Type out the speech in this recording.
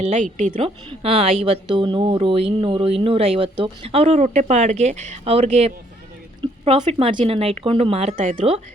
ಎಲ್ಲ ಇಟ್ಟಿದ್ರು. 50, 100, 200, 250 ಅವ್ರವ್ರ ಹೊಟ್ಟೆಪಾಡಿಗೆ ಅವ್ರಿಗೆ ಪ್ರಾಫಿಟ್ ಮಾರ್ಜಿನನ್ನು ಇಟ್ಕೊಂಡು ಮಾರ್ತಾಯಿದ್ರು.